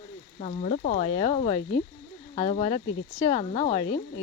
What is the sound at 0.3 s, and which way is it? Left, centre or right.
Speech, centre.